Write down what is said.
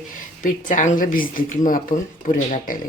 पीठ चांगलं भिजलं की मग आपण पुऱ्या लाटायला.